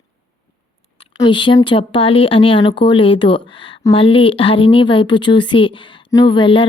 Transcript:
విషయం చెప్పాలి అని అనుకోలేదు. మళ్ళీ హరిణి వైపు చూసి, నువ్వు వెళ్ళ.